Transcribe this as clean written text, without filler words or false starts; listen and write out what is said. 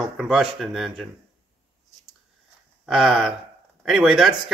Combustion engine. Anyway, that's